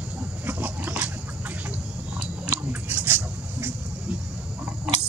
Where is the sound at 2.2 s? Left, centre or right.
Right.